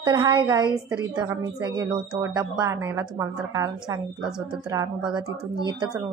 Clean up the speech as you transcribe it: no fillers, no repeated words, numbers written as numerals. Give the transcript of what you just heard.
तर hi guys, तर इथं आम्ही गेलो होतो डब्बा आणायला. तुम्हाला तर काल सांगितलंच होतं. तर आम्ही बघा तिथून येतच.